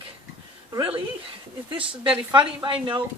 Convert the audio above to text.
Really? It is very funny, I know.